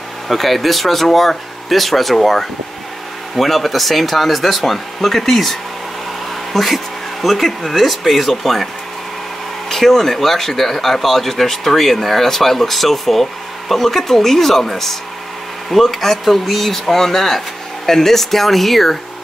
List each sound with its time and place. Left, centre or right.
0.3 s speech: centre
9.7 s speech: centre